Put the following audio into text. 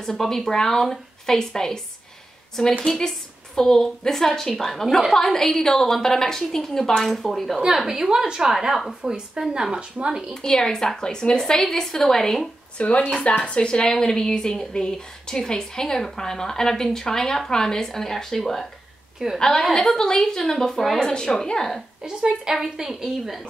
It's a Bobbi Brown face base. So I'm going to keep this for, this is our cheap item. I'm not buying the $80 one, but I'm actually thinking of buying the $40 one. No, but you want to try it out before you spend that much money. Yeah, exactly. So I'm going to save this for the wedding. So we won't use that. So today I'm going to be using the Too Faced Hangover Primer, and I've been trying out primers and they actually work. Good. I never believed in them before. I wasn't sure. Yeah. It just makes everything even.